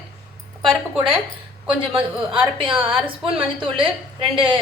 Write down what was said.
பருப்பு கூட கொஞ்சம் அரை ஸ்பூன் மஞ்சத்தூள், 2.